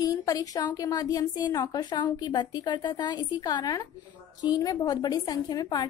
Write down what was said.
चीन परीक्षाओं के माध्यम से नौकरशाहों की भर्ती करता था। इसी कारण चीन में बहुत बड़ी संख्या में।